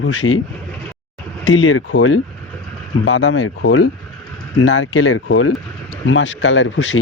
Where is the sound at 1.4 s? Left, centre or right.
Left.